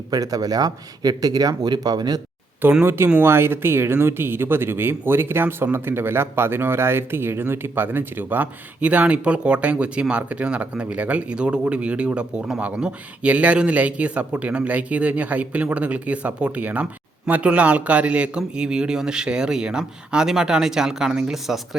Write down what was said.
ഇപ്പോഴത്തെ വില 8 ഗ്രാം ഒരു പവന് 93,720 രൂപയും 1 ഗ്രാം സ്വർണത്തിന്റെ വില 11,715 രൂപ. ഇതാണ് ഇപ്പോൾ കോട്ടയം കൊച്ചി മാർക്കറ്റിൽ നടക്കുന്ന വിലകൾ. ഇതോടുകൂടി വീഡിയോ ഇവിടെ പൂർണ്ണമാകുന്നു. എല്ലാവരും ഒന്ന് ലൈക്ക് ചെയ്ത് സപ്പോർട്ട് ചെയ്യണം. ലൈക്ക് ചെയ്ത് കഴിഞ്ഞാൽ ഹൈപ്പിലും കൂടെ ഒന്ന് ക്ലിക്ക് ചെയ്ത് സപ്പോർട്ട് ചെയ്യണം. മറ്റുള്ള ആൾക്കാരിലേക്കും ഈ വീഡിയോ ഒന്ന് ഷെയർ ചെയ്യണം. ആദ്യമായിട്ടാണ് ഈ ചാനൽ കാണുന്നതെങ്കിൽ സബ്സ്ക്രൈബ്.